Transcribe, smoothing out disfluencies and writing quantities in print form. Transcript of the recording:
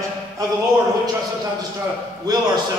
of the Lord. And we try sometimes just try to will ourselves.